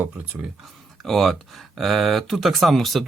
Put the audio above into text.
Працює. От. Тут так само все.